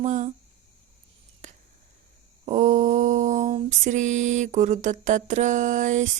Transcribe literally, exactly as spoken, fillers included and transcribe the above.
Om Shri Guru Dattatray.